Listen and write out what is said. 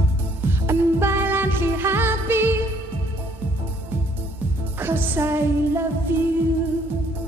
I'm violently happy, 'cause I love you.